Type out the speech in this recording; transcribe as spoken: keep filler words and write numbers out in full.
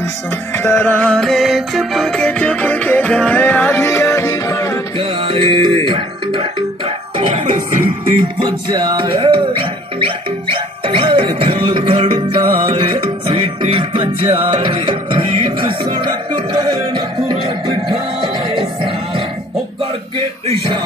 तराने चुप के चुप के गाए आधी आधी गाए और सीटी बजाए, दिल धड़काए सीटी बजाए, बीच सड़क पे नखरे दिखाए, सारा ओ करके इशारा।